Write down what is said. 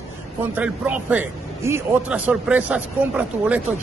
contra el Profe y otras sorpresas. Compra tu boleto.